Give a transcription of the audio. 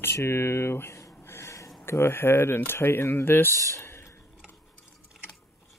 To go ahead and tighten this.